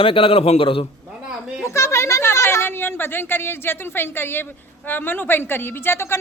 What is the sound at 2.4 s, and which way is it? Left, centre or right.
A woman's voice, left.